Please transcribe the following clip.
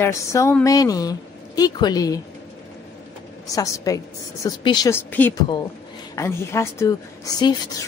There are so many equally suspicious people, and he has to sift.